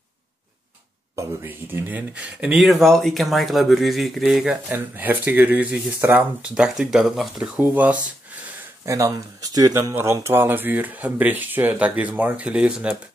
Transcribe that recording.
Wat beweeg je die nu? In ieder geval, ik en Michael hebben ruzie gekregen. Een heftige ruzie gisteravond. Dacht ik dat het nog terug goed was. En dan stuurde hem rond 12 uur een berichtje dat ik deze morgen gelezen heb.